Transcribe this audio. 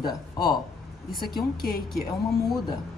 Ó, isso aqui é um keiki, é uma muda.